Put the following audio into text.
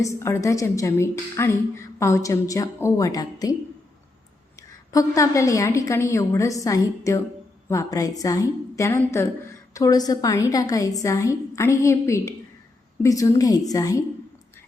अर्धा चमचा मीठ आणि पाव चमचा ओवा टाकते. फक्त आपल्याला या ठिकाणी एवढंच साहित्य वापरायचं आहे. त्यानंतर थोडंसं पाणी टाकायचं आहे आणि हे पीठ भिजून घ्यायचं आहे.